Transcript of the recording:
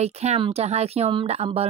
ខាំចាហើយខ្ញុំដាក់អំបិល។